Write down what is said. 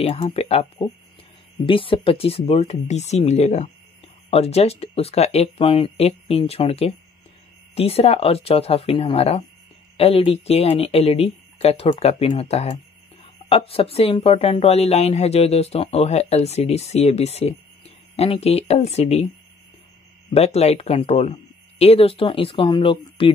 यहाँ पे आपको 20 से 25 वोल्ट DC मिलेगा और जस्ट उसका 1.1 पिन छोड़ के तीसरा और चौथा पिन हमारा LED के यानी LED cathode का पिन होता है। अब सबसे इम्पोर्टेंट वाली लाइन है जो दोस्तों वो है LCD CABC यानी कि LCD backlight control. ये दोस्तों इसको हम लोग।